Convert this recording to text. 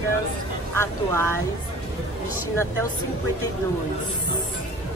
Atuais, vestindo até os 52.